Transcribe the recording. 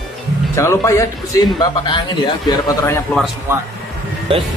Jangan lupa ya dibersihin Mbak pakai angin ya, biar kotorannya keluar semua. Guys.